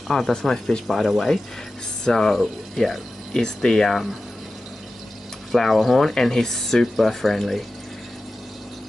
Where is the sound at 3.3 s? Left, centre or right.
Centre.